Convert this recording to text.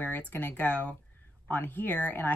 Where it's gonna go on here. And I